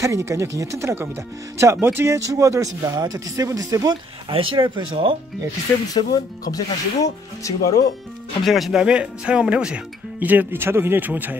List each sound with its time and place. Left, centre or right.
0.0 s speech: right
2.2 s speech: right
3.9 s speech: right
5.9 s speech: left
8.5 s speech: centre
10.2 s speech: right